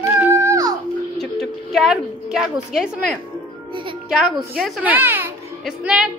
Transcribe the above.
चुप चुप, क्या क्या घुस गया इसमें, क्या घुस गया इसमें? स्नैक।